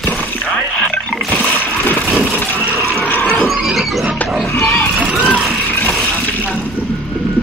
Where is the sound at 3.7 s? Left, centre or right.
Centre.